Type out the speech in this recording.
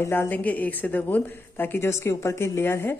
डाल देंगे 1 से 2 बूंद, ताकि जो उसके ऊपर की लेयर है